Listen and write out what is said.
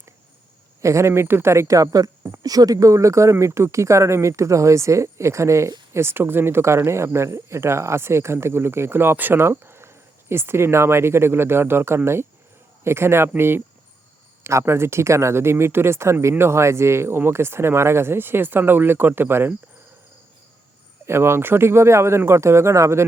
এখানে মৃত্যুর তারিখটা আপনার সঠিকভাবে উল্লেখ করেন, মৃত্যু কী কারণে মৃত্যুটা হয়েছে, এখানে স্ট্রোকজনিত কারণে আপনার এটা আছে, এখান থেকে উল্লেখ। এগুলো অপশনাল। স্ত্রীর নাম, আইডি কার্ড এগুলো দেওয়ার দরকার নাই। এখানে আপনি আপনার যে ঠিকানা, যদি মৃত্যুর স্থান ভিন্ন হয়, যে অমুক স্থানে মারা গেছে সেই স্থানটা উল্লেখ করতে পারেন এবং সঠিকভাবে আবেদন করতে হবে, কারণ আবেদন।